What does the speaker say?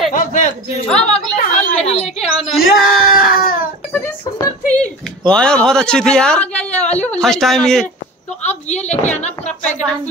अब अगले साल यही लेके आना है। इतनी सुंदर थी। वाह यार, बहुत अच्छी थी यार। आ गया ये वाली फर्स्ट टाइम ये। तो अब ये लेके आना पूरा पैकेट।